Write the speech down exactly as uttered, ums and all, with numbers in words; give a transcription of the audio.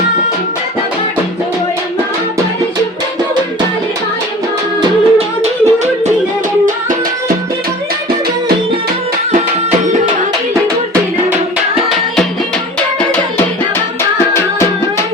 శుభ్రత పాటించు ఓయమ్మ, పరిశుభ్రంగా ఉండాలి మాయమ్మ. ఇల్లు వాకిలి ఊడ్చినవమ్మ, ఇంటి ముందట జల్లినవమ్మ. ఇల్లు వాకిలి ఊడ్చినవమ్మ, ఇంటి ముందట జల్లినవమ్మ.